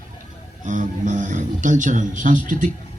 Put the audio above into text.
Cultural সাংস্কৃতিক।